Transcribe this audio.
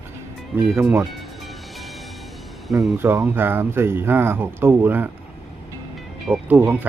มีทั้งหมด 1 2 3 4 5 6 ตู้นะฮะ6ตู้ของ